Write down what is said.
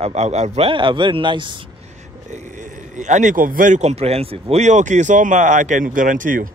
A very nice, yani iko very comprehensive. Hiyo ukisoma, I can guarantee you.